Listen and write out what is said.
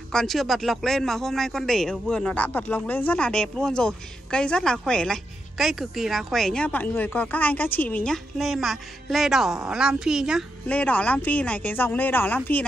Còn chưa bật lộc lên mà hôm nay con để ở vườn nó đã bật lộc lên rất là đẹp luôn rồi. Cây rất là khỏe này. Cây cực kỳ là khỏe nhá mọi người, có các anh các chị mình nhá. Lê mà lê đỏ Lam Phi nhá. Lê đỏ Lam Phi này, cái dòng lê đỏ Lam Phi này.